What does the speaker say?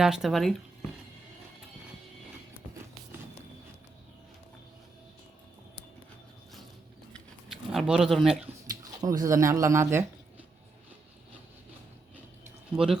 আসতে পারি। আর বড় ধরনের কোনো কিছু জানে আল্লাহ না দেয়। বড়।